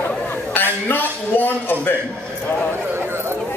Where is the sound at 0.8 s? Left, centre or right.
Left.